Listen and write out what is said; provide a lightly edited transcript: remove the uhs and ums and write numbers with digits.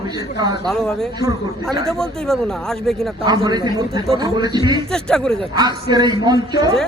ভালোভাবে। আমি তো বলতেই পারবো না আসবে কিনা তাও জানি না, কিন্তু তবু চেষ্টা করে যাচ্ছি আজকের এই মঞ্চ। যে।